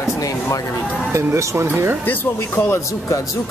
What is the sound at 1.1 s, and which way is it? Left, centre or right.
Speech, right.